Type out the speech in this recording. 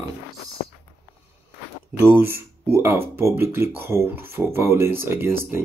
Those who have publicly called for violence against.